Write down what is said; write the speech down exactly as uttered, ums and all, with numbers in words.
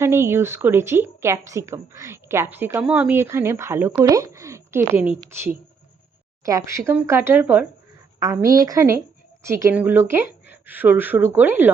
এখানে ইউজ করেছি ক্যাপসিকাম। ক্যাপসিকামও আমি এখানে ভালো করে কেটে নিচ্ছি। ক্যাপসিকাম কাটার পর আমি এখানে চিকেনগুলোকে সরু সরু করে।